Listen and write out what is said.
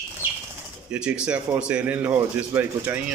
ये चिक्स है for sale in Lahore, जिस भाई को चाहिए।